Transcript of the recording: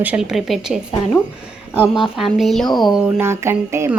దోశలు ప్రిపేర్ చేశాను. మా ఫ్యామిలీలో నాకంటే.